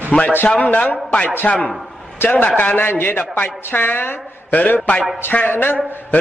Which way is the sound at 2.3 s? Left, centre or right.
Left.